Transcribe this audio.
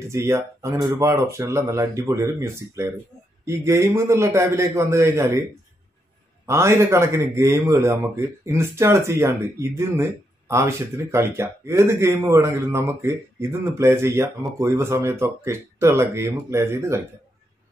ചെയ്യുക, അങ്ങനെ ഒരുപാട് ഓപ്ഷനുള്ള നല്ല അടിപൊളി ഒരു മ്യൂസിക് പ്ലെയർ. ഈ ഗെയിം എന്നുള്ള ടാബിലേക്ക് വന്നു കഴിഞ്ഞാൽ ആയിരക്കണക്കിന് ഗെയിമുകൾ നമുക്ക് ഇൻസ്റ്റാൾ ചെയ്യാണ്ട് ഇതിന്ന് ആവശ്യത്തിന് കളിക്കാം. ഏത് ഗെയിം വേണമെങ്കിലും നമുക്ക് ഇതിന്ന് പ്ലേ ചെയ്യാം. നമുക്ക് ഒഴിവ് സമയത്തൊക്കെ ഇഷ്ടമുള്ള ഗെയിം പ്ലേ ചെയ്ത് കളിക്കാം.